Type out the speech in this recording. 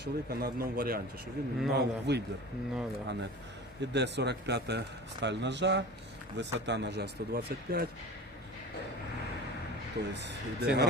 Чоловіка на одному варіанті, щоб він мав вибір. Ну да. А не іде 45 сталь ножа, висота ножа 125. Тобто йде Ціна.